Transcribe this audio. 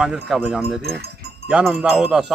Yabancılık yapacağım dedi. Yanında o da.